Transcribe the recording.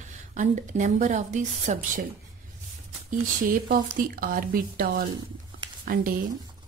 And number of the subshell. ఈ shape of the orbital అంటే.